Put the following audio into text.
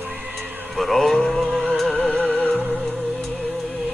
But all.